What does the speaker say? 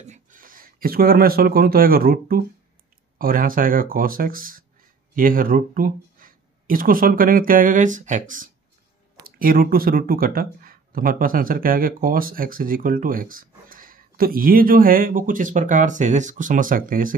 इसको अगर मैं सोल्व करूँ तो आएगा √2 और यहाँ से आएगा कॉस एक्स, ये है √2। इसको सोल्व करेंगे तो क्या आएगा गाइस, एक्स। ये √2 से √2 कटा तो हमारे पास आंसर क्या आएगा, cos x is equal to x। तो ये जो है वो कुछ इस प्रकार से, जैसे इसको समझ सकते हैं, जैसे।